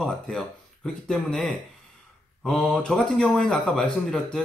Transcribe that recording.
것 같아요. 그렇기 때문에 저 같은 경우에는 아까 말씀드렸듯